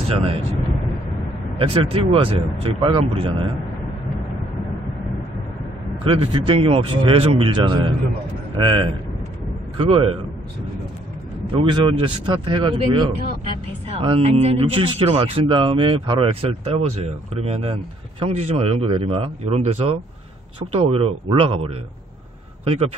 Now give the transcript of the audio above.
잖아요, 지금. 엑셀 띄고 가세요. 저기 빨간불이잖아요. 그래도 뒷당김 없이 계속 밀잖아요. 예, 그거예요. 여기서 이제 스타트 해가지고요. 500m 앞에서 한 6, 70km 맞춘 다음에 바로 엑셀 떼보세요. 그러면은 평지지만 이 정도 내리막 이런 데서 속도가 오히려 올라가 버려요. 그러니까.